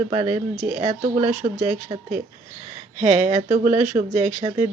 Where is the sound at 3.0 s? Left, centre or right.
Right.